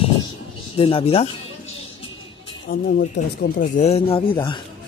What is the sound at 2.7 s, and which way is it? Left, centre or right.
Speech, left.